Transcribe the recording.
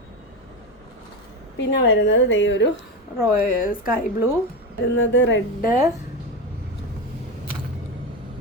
പിന്നെ വരുന്നത് ദേ ഒരു സ്കൈ ബ്ലൂ, വരുന്നത് റെഡ്.